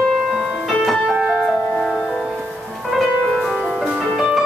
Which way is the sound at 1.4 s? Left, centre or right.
Centre.